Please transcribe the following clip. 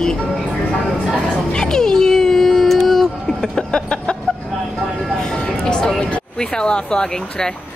Look at you. We fell off vlogging today.